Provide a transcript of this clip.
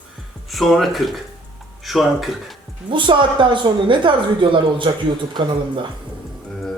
Sonra 40. Şu an 40. Bu saatten sonra ne tarz videolar olacak YouTube kanalında?